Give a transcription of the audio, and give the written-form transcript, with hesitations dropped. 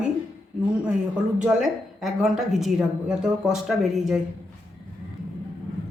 নুন হলুদ জলে 1 ঘন্টা ভিজিয়ে রাখবো, যাতে ওর কষটা বেরিয়ে যায়।